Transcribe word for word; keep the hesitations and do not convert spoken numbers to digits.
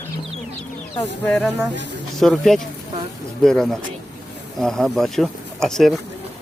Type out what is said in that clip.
Збирана. сорок п'ять? Так. Збирана. Ага, бачу. А сир?